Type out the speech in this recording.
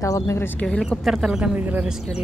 Tawag ng rescue. Helicopter talaga magre-rescue.